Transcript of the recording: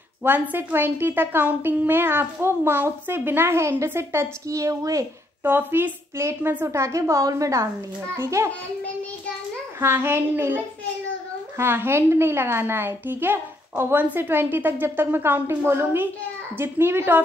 1 से 20 तक काउंटिंग में आपको माउथ से बिना हैंड से टच किए हुए टॉफी प्लेट में से उठा के बाउल में डालनी है, ठीक है? हैंड में नहीं डालना। हाँ, हैंड नहीं, हाँ हैंड नहीं लगाना है, ठीक है। और 1 से 20 तक जब तक मैं काउंटिंग बोलूंगी, जितनी भी टॉफी।